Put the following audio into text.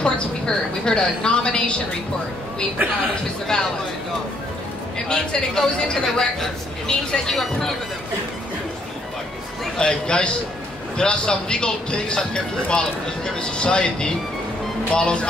Reports we heard. We heard a nomination report, which is the ballot. It means that it goes into the record. It means that you approve of them. Guys, there are some legal things that we have to follow because we have a society follows.